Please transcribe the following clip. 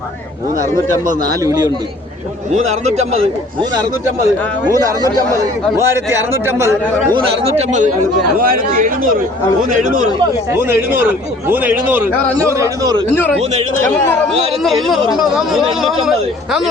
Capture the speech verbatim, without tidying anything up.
മൂന്ന് അറുന്നൂറ്റമ്പത് നാല് വിളിയുണ്ട്. മൂന്ന് അറുന്നൂറ്റമ്പത്, മൂന്ന് അറുന്നൂറ്റമ്പത്, മൂന്ന് അറുന്നൂറ്റമ്പത്, മൂവായിരത്തി അറുന്നൂറ്റമ്പത്, മൂന്ന് അറുന്നൂറ്റമ്പത്, മൂവായിരത്തി എഴുന്നൂറ്, മൂന്ന് എഴുന്നൂറ്, മൂന്ന് എഴുന്നൂറ്, മൂന്ന് എഴുന്നൂറ്, മൂന്ന് എഴുന്നൂറ്, മൂന്ന് എഴുന്നൂറ്, മൂവായിരത്തി എഴുന്നൂറ്, മൂന്ന് എഴുന്നൂറ്റമ്പത്.